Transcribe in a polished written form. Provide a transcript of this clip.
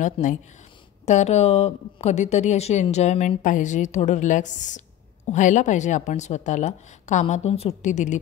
नाही. तर कधीतरी अशी एन्जॉयमेंट पाहिजे, थोडं रिलॅक्स व्हायला पाहिजे आपण स्वतःला, कामातून सुट्टी दिली.